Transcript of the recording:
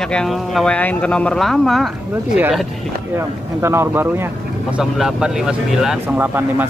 Banyak yang nge-WA-in ke nomor lama berarti ya. Jadi. Ya, minta nomor barunya. 0859 0859.